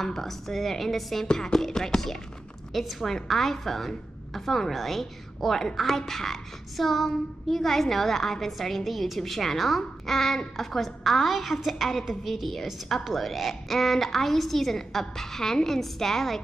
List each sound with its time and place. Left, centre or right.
0.0 s a woman's voice: centre
1.2 s a woman's voice: centre